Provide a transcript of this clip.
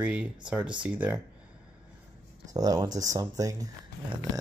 It's hard to see there. So that one's a something, and then.